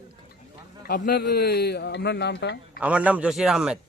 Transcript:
আপনার নামটা? আমার নাম জসির আহমেদ।